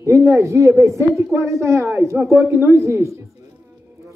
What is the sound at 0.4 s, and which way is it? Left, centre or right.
Speech, right.